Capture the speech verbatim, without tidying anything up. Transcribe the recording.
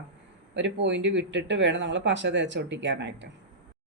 ഒരു പോയിന്റ് വിട്ടിട്ട് വേണം നമ്മൾ പശ തേച്ചൊട്ടിക്കാനായിട്ട്.